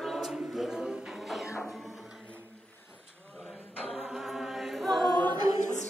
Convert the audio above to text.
From the